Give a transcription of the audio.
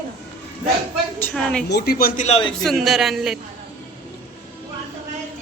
छान आहे. मोठी पंती लाव एक. सुंदर आणलेत.